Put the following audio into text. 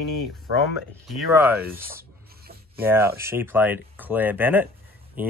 From Heroes. Now, she played Claire Bennett.